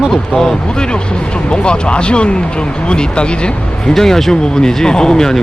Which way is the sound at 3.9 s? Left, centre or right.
Centre.